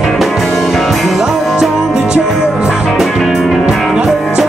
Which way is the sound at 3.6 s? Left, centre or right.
Centre.